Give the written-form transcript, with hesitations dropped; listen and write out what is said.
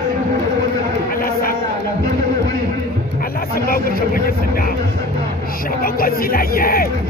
Alasa. Alasa babu shagon 'yan sanda. Shagon Kwasila ye.